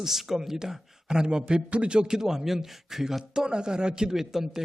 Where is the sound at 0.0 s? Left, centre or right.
Centre.